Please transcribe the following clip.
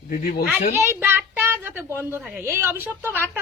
দিদি বলছেন আর এই বারটা যাতে বন্ধ থাকে, এই অভিশপ্ত বারটা।